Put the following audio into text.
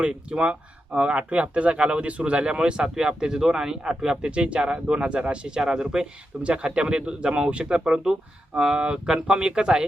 किंवा आठव्या हप्त्याचा कालावधी सुरू झाल्यामुळे सातव्या हप्त्याचे 2 आणि आठव्या हप्त्याचे 4 2000 असे 4000 रुपये तुमच्या खात्यामध्ये जमा होऊ शकतात. परंतु कन्फर्म एकच आहे.